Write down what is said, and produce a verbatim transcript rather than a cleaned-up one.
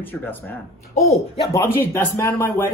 Who's your best man? Oh, yeah, Bobby J's best man at my wedding.